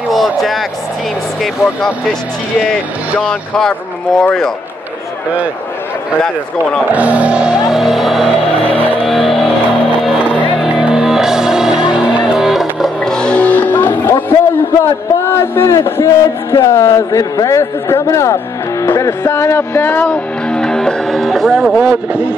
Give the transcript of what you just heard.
Annual Jack's Team Skateboard Competition, TA Don Carver Memorial. Okay. That's what's going on. Okay, you got 5 minutes, kids, because the advance is coming up. Better sign up now. Forever hold your peace.